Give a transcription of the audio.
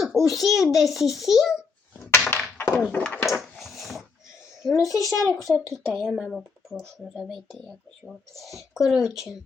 У всіх десь і сім. Ой. Ну, цей шарик все тут, я маму попрошу забити якось його. Коротше.